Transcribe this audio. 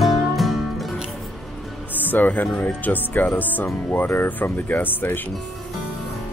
So Henrik just got us some water from the gas station.